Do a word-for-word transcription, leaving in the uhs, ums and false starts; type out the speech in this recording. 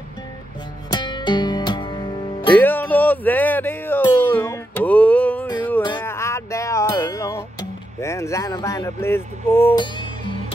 You know that you, oh, you ain't out there alone. Then trying to find a place to go.